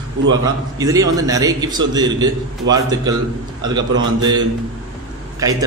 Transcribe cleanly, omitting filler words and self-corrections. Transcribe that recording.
உருவாக்கலாம். இதுலேயே வந்து நிறைய கிஃப்ட்ஸ் வந்து இருக்குது. வாழ்த்துக்கள், அதுக்கப்புறம் வந்து.